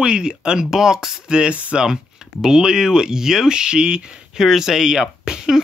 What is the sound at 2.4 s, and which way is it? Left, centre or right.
Speech, centre.